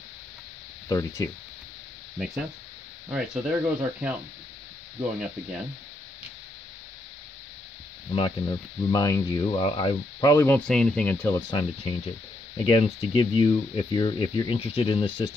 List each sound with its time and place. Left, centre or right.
0.8 s speech: centre
2.1 s speech: centre
8.1 s speech: centre